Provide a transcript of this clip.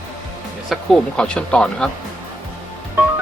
เดี๋ยวสักครู่ผมขอเชื่อมต่อนะครับ